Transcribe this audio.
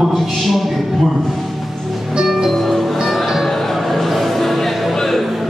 Production des preuves.